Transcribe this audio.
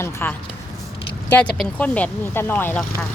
ค่ะ แกจะเป็นคนแบบนี้แต่น้อยแล้วค่ะ